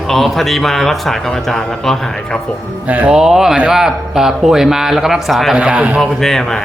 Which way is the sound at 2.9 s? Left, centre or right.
Centre.